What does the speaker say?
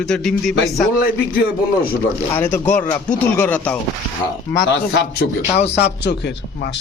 ভিতরে ডিম দিবে। ভাই, গোল্লায় বিক্রি হয় 1500 টাকা। আর এ তো গররা, পুতুল গররা তাও। হ্যাঁ, মাত্র সাপ চোখের। তাও সাপ চোখের।